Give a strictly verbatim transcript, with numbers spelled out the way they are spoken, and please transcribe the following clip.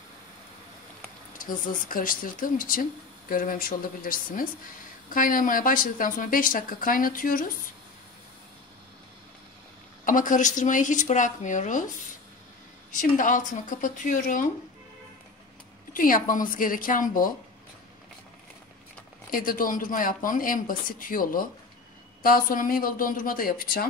Hızlı hızlı karıştırdığım için görememiş olabilirsiniz. Kaynamaya başladıktan sonra beş dakika kaynatıyoruz. Ama karıştırmayı hiç bırakmıyoruz. Şimdi altını kapatıyorum. Bütün yapmamız gereken bu. Evde dondurma yapmanın en basit yolu. Daha sonra meyveli dondurma da yapacağım.